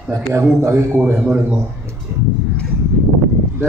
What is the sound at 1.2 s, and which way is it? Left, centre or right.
Speech, right.